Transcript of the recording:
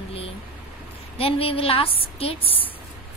Then we will ask kids.